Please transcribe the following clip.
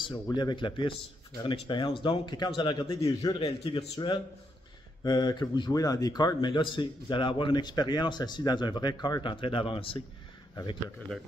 Rouler avec la piste, faire une expérience. Donc, quand vous allez regarder des jeux de réalité virtuelle, que vous jouez dans des karts, mais là, vous allez avoir une expérience assis dans un vrai kart en train d'avancer avec le